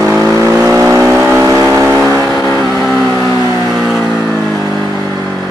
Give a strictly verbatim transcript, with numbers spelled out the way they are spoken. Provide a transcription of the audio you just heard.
(no speech)